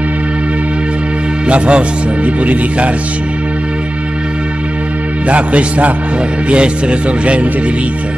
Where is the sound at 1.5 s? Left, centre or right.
Right.